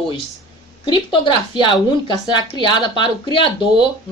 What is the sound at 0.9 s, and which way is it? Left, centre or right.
Speech, centre.